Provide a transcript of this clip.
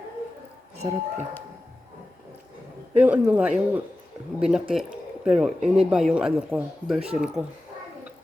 Sarap yan. Yung ano nga, yung binaki. Pero iniba yung ano ko, version ko.